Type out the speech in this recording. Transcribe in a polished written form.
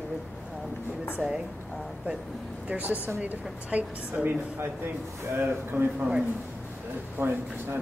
You would say, but there's just so many different types. I mean, I think coming from that point, it's not.